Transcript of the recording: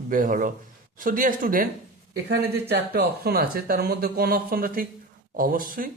বের হলো। So dear student, এখানে যে চারটে অপশন আছে তার মধ্যে কোন অপশনটা ঠিক? অবশ্যই।